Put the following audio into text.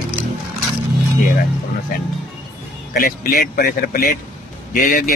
ये है अपना centre, clutch plate, pressure plate, धीरे धीरे।